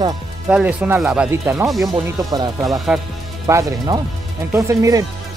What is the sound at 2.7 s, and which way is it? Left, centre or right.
Speech, centre.